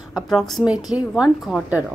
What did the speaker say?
Approximately one quarter.